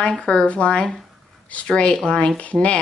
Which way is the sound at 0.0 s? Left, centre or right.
Left.